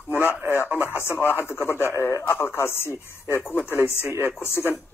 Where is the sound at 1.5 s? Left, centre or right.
Left.